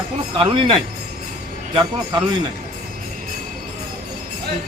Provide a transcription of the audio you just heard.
কোনো কারণই নাই, যার কোনো কারণই নাই।